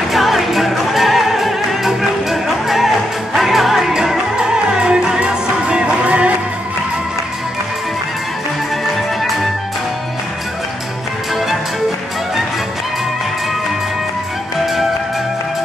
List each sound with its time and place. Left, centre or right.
0.1 s music: centre; by 5.9 s right
6.0 s music: right